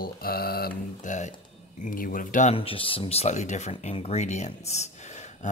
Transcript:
That you would have done, just some slightly different ingredients.